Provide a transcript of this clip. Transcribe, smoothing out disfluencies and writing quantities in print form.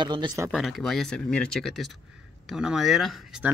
Dónde está para que vayas a ver. Mira, chécate esto. Está una madera, está.